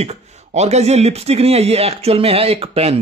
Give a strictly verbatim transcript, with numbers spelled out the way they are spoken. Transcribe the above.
और गाइस ये लिपस्टिक नहीं है, ये एक्चुअल में है एक पेन।